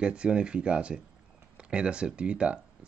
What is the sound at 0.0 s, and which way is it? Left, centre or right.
Speech, centre.